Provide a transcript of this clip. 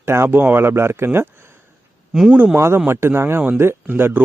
டேபும் அவைலபிளாக இருக்குங்க. 3 மாதம் மட்டும்தாங்க வந்து இந்த.